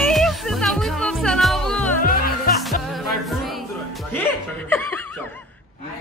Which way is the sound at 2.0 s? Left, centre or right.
Left.